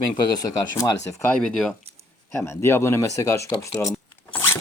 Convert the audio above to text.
Bang Pegasus'a karşı maalesef kaybediyor. Hemen Diablo Nemesis'e karşı kapıştıralım.